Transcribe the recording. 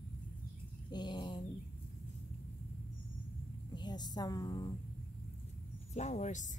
And he has some flowers.